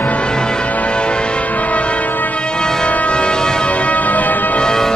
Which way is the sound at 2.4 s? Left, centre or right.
Centre.